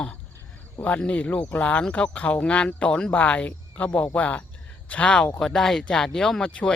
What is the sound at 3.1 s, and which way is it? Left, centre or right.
Speech, left.